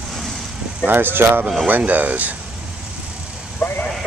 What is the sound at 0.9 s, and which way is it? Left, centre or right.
Speech, right.